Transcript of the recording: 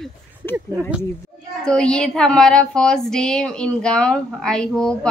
तो ये था हमारा first day in गांव। I hope.